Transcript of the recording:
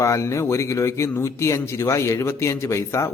പാലിന് ഒരു കിലോയ്ക്ക് 105 രൂപ 75 പൈസ.